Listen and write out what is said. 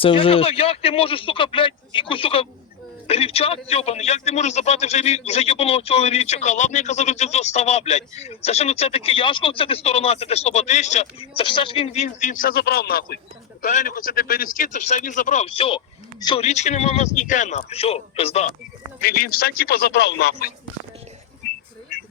Я Це вже казав, як ти можеш, сука, блядь, яку, сука, рівчак йобаний, як ти можеш забрати вже йобаного цього рівчака? Ладно, я казав, що це цього става, блядь. Це ще, ну, це таке Яшко, це де сторона, це де Слободища, це все ж він все забрав, нахуй. Берег, це де Березки, це все він забрав, все. Все, річки нема в нас ніде, нахуй, все, пизда. Він все, типа, забрав, нахуй.